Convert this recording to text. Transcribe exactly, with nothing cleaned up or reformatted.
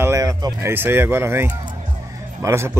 Galera, top. É isso aí, agora vem. Bora.